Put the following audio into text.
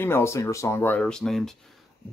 Female singer-songwriters named